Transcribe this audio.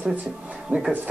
Slici. Nekad.